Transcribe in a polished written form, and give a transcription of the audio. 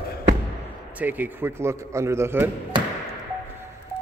Take a quick look under the hood.